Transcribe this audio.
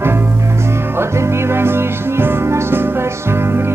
От біла ніжність наших перших мрій.